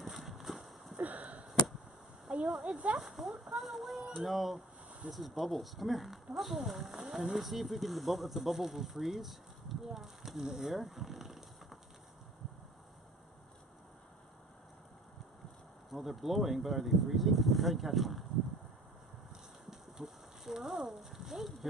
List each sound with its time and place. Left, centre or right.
0.0 s horse: centre
0.9 s sniff: right
2.3 s a sound: right
2.9 s speech: centre
5.0 s speech: right
5.4 s speech: centre
15.9 s speech: centre
19.7 s rain: centre